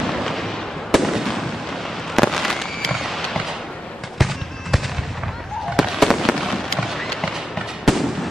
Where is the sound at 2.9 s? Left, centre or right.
Centre.